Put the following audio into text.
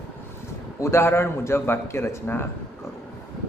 ઉદાહરણ મુજબ વાક્ય રચના કરો.